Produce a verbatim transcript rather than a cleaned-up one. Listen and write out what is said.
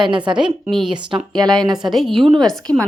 అయినా సరే మీ ఇష్టం, ఎలా అయినా సరే యూనివర్స్కి మనం.